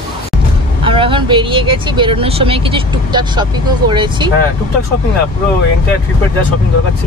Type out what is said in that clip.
আমরা এখন বেরিয়ে গেছি, বেরোনোর সময় কিছু টুকটাক শপিংও করেছি। হ্যাঁ, টুকটাক শপিং না, পুরো এন্টায়ার ট্রিপের যা শপিং দরকার ছিল।